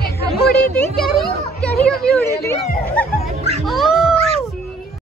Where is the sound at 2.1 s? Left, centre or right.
Centre.